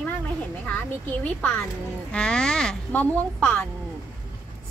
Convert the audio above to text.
มากเลยเห็นไหมคะ มีกีวีปั่น มะม่วงปั่น